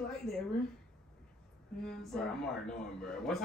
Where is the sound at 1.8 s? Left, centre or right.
Centre.